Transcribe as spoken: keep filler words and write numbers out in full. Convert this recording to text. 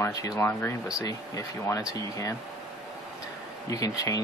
Want to choose lime green, but see, if you wanted to, you can. You can change.